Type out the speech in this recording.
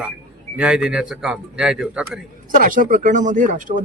न्याय देण्याचं काम न्यायदेवता करेल. सर, अशा प्रकरणामध्ये राष्ट्रवादी.